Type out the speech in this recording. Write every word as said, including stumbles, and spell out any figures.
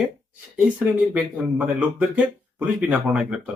এই শ্রেণীর মানে লোকদেরকে পুলিশ বিনা পরোয়ানায় গ্রেপ্তার।